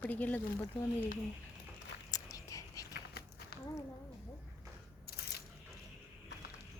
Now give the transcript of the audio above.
പിടിക്കല്ലേ, തുമ്പത്ത് വന്നിരിക്കുന്നു.